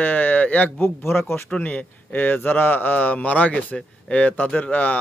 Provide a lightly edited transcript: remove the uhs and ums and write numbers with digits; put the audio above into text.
এক বুক ভরা কষ্ট নিয়ে যারা মারা গেছে তাদের।